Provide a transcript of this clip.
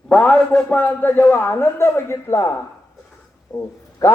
बाळ गोपाळांचा जेव्हा आनंद बघितला, का?